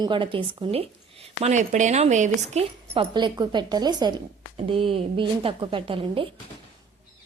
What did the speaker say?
కూడా తీసుకోండి. మనం ఎప్పుడైనా బేబీస్కి పప్పులు ఎక్కువ పెట్టాలి, ఇది బియ్యం తక్కువ పెట్టాలండి.